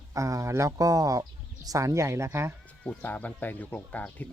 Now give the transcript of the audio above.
แล้วก็ศาลใหญ่ล่ะคะ ปู่ตาบันแตนอยู่ตรงกลางทิศ